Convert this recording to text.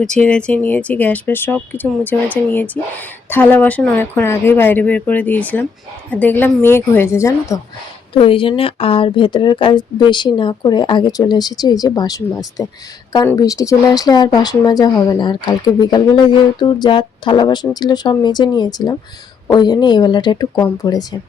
গুছিয়ে গেছিয়ে নিয়েছি, গ্যাস ফ্যাস সব কিছু মুছে মাছে নিয়েছি। থালা বাসন অনেকক্ষণ আগেই বাইরে বের করে দিয়েছিলাম। আর দেখলাম মেঘ হয়েছে জানো তো, তো এই জন্যে আর ভেতরের কাজ বেশি না করে আগে চলে এসেছি এই যে বাসন মাজতে, কারণ বৃষ্টি চলে আসলে আর বাসন মাজা হবে না। আর কালকে বিকালবেলায় যেহেতু যা থালা বাসন ছিল সব মেজে নিয়েছিলাম, ওই জন্য এই বেলাটা একটু কম পড়েছে।